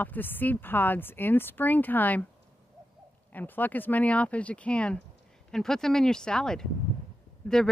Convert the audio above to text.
Off the seed pods in springtime and pluck as many off as you can and put them in your salad. They're